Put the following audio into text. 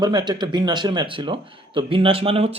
ম্যাথটা একটা বিন্যাসের ম্যাথ ছিল। তো বিন্যাস মানে হচ্ছে